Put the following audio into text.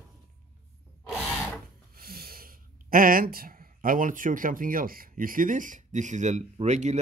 And I want to show something else. You see this? This is a regular.